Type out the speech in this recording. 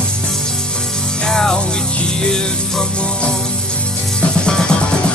How we cheered for more.